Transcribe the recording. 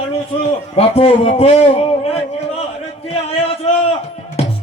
છું. બાપુ, બાપુ. કેવા હરખથી આયા છો?